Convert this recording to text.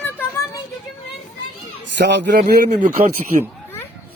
Tamamen gücümü verirsen. Saldırabilir miyim? Yukarı çıkayım.